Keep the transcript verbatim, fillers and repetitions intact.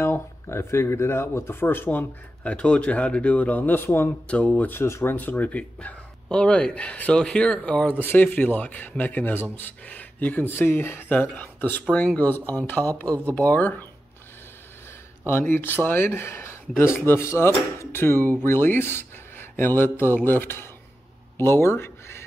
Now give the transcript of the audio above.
I figured it out with the first one. I told you how to do it on this one, so it's just rinse and repeat. All right, so here are the safety lock mechanisms. You can see that the spring goes on top of the bar on each side. This lifts up to release and let the lift lower.